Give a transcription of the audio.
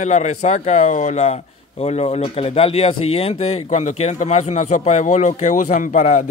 La resaca o lo que les da al día siguiente, cuando quieren tomarse una sopa de bolo, ¿qué usan para